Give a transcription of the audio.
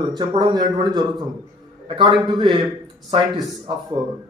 చెప్పడం అనేటువంటి జరుగుతుంది according to the scientist of.